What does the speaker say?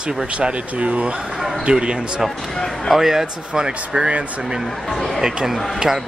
Super excited to do it again. So. Oh yeah, it's a fun experience. I mean, it can kind of